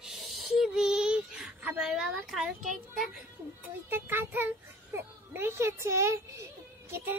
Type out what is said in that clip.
শিবি, আমার বাবা কালকে একটা দুইটা কাঁঠাল রেখেছে কেটে।